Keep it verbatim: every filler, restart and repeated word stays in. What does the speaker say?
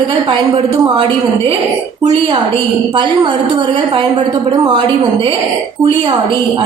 பயன்படுத்தும் ஆடி வந்து குழியாடி. பல் மருத்துவர்கள் பயன்படுத்தப்படும் ஆடி வந்து குழியாடி.